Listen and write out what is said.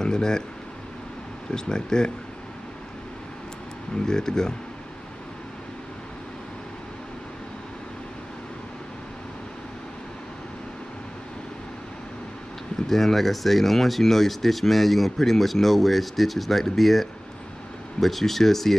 Under that, just like that. I'm good to go. And then, like I said, you know, once you know your stitch, man, you're gonna pretty much know where stitches like to be at. But you should see